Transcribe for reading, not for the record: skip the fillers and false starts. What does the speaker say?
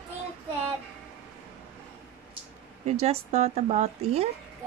Think that. You just thought about it?